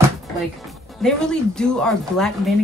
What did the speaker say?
Like, they really do are black.